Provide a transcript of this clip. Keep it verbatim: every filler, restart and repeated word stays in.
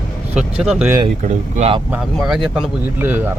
स्वच्छता लय आहे इकडं. आम्ही मागाशी येताना बघितलं.